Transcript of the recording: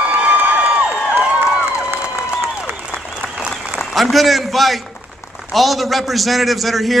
I'm going to invite all the representatives that are here.